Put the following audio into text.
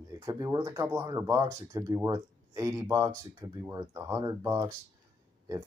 It could be worth a couple hundred bucks. It could be worth 80 bucks. It could be worth 100 bucks. If